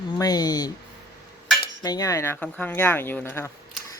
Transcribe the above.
ไม่ง่ายนะ ค่อนข้างยากอยู่นะครับ